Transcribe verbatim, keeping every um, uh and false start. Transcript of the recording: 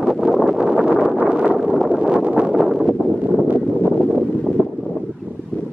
(no speech)